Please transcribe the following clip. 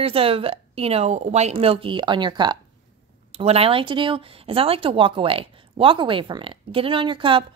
Of, you know, white milky on your cup. What I like to do is I like to walk away. Walk away from it. Get it on your cup.